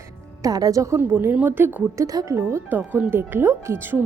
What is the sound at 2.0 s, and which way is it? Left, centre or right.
Music, right.